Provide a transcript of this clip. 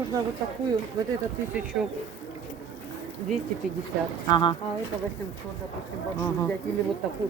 Можно вот такую, вот это 1250, а это 800, допустим, большую взять. Или вот такую.